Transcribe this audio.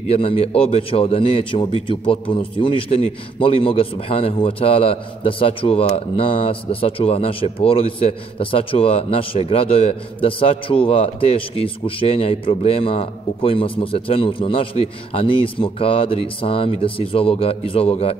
Jer nam je obećao da nećemo biti u potpunosti uništeni. Molimo ga subhanahu wa ta'ala da sačuva nas, da sačuva naše porodice, da sačuva naše gradove, da sačuva teške iskušenja i problema u kojima smo se trenutno našli, a nismo kadri sami da se iz ovoga.